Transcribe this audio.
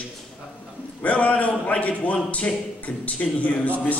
Well, I don't like it one tick, continues Mr.